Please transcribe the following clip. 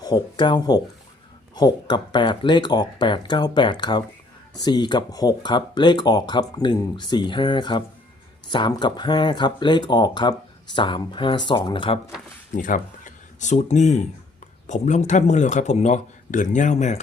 696 6 กับ 8 เลขออก 898 ครับ 4 กับ 6 ครับ เลขออกครับ 145 ครับ 3 กับ 5 ครับ เลขออกครับ 352 นะครับ นี่ครับ สูตรนี้ผมลองทำมาแล้วครับผมเนาะเดินยาวมาก